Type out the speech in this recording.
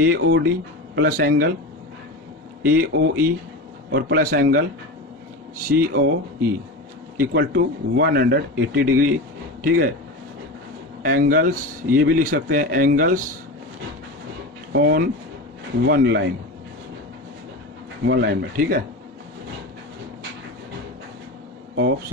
AOD plus angle AOE और plus angle COE equal to 180 degree, ठीक है। Angles ये भी लिख सकते हैं, angles on one line, one line में, ठीक है, ऑफ।